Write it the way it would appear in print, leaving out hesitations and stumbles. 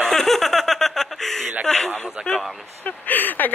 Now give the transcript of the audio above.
Y la acabamos.